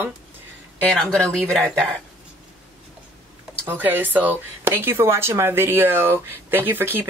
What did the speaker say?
And I'm going to leave it at that. Okay, so thank you for watching my video. Thank you for keeping